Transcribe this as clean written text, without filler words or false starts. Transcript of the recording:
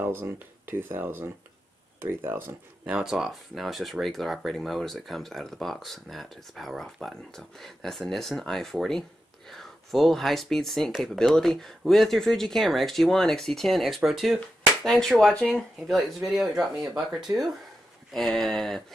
2,000, 3,000. Now it's off. Now it's just regular operating mode as it comes out of the box, and that is the power off button. So that's the Nissin i40. Full high-speed sync capability with your Fuji camera, X-G1, X-T10, X-Pro 2. Thanks for watching. If you like this video, drop me a buck or two. And